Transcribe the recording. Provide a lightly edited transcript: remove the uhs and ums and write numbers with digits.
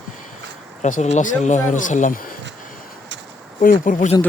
রাসূলুল্লাহ সাল্লাল্লাহু আলাইহি সাল্লাম ওই উপর পর্যন্ত।